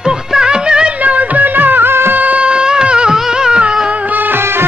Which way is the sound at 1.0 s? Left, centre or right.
Right.